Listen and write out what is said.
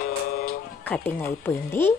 Cutting అయిపోయింది.